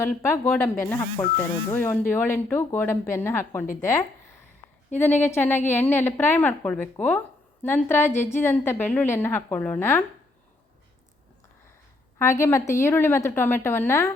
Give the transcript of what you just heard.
ಸ್ವಲ್ಪ ಗೋಡಂಬಿಯನ್ನು ಹಾಕ್ಕೊಳ್ತಾ ಇರೋದು. ಒಂದು 7-8 ಗೋಡಂಬಿಯನ್ನು ಹಾಕ್ಕೊಂಡಿದ್ದೆ. ಇದನ್ನೀಗ ಚೆನ್ನಾಗಿ ಎಣ್ಣೆಯಲ್ಲಿ ಫ್ರೈ ಮಾಡ್ಕೊಳ್ಬೇಕು. ನಂತರ ಜಜ್ಜಿದಂಥ ಬೆಳ್ಳುಳ್ಳಿಯನ್ನು ಹಾಕ್ಕೊಳ್ಳೋಣ. ಹಾಗೆ ಮತ್ತು ಈರುಳ್ಳಿ ಮತ್ತು ಟೊಮೆಟೊವನ್ನು.